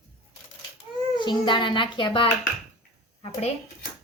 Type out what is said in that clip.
શિંગદાણા નાખ્યા બાદ આપણે